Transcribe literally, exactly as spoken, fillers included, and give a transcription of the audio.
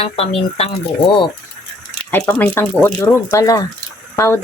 Ng pamintang buo. Ay, pamintang buo, durog pala. Powder.